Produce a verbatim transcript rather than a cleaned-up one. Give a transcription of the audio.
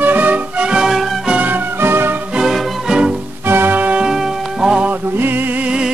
어두이.